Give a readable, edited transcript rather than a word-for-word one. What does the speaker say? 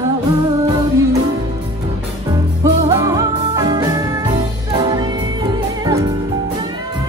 I love you. Oh, I.